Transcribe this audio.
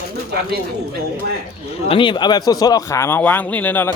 อันนี้เอาแบบสดๆ เอาขามาวางตรงนี้เลยเนาะ แล้ว